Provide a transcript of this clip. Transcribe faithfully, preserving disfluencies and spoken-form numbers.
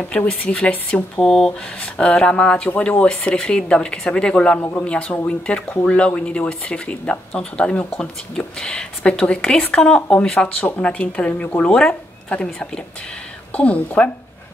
Sempre questi riflessi un po' eh, ramati, o poi devo essere fredda perché sapete con l'armocromia sono winter cool, quindi devo essere fredda. Non so, datemi un consiglio. Aspetto che crescano o mi faccio una tinta del mio colore? Fatemi sapere. Comunque.